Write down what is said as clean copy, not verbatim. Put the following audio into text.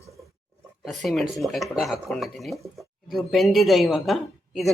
ಹಸಿ ಮೆಣಸಿನ್ಕಾಯಿ ಕೂಡ ಹಾಕ್ಕೊಂಡಿದ್ದೀನಿ. ಇದು ಬೆಂದಿದೆ ಇವಾಗ. ಇದನ್ನು.